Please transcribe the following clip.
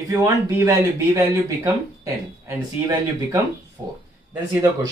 If you want B value, B value become 10 and C value become 4. Then see the question.